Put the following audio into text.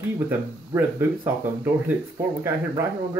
With the red boots off of Dora the Explorer. We got him right here on.